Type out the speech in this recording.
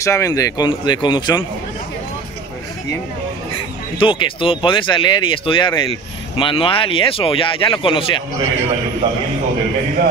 Examen de conducción. Bien. Tuvo que ponerse a leer y estudiar el manual y eso, ya lo conocía.